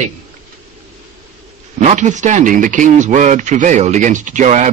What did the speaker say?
Notwithstanding the king's word prevailed against Joab.